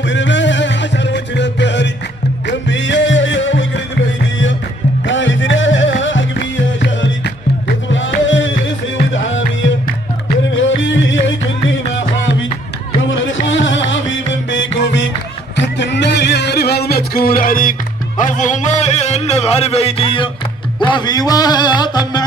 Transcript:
ما عشر وتنباري جنبي يا وقرد بيدي ما يتلاقى بيا شهري وتواريسي ودعامية يرمي كل ما خافي قمر الخافي من بيك وبيك كنت النير فضمة تكون عليك أفو ما يلف على بيدية وفي وطن.